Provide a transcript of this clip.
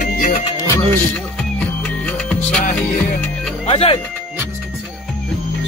Yeah, pull up ship. Yeah, slide here. RJ. Niggas can tell.